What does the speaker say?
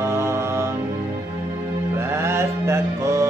Päästä.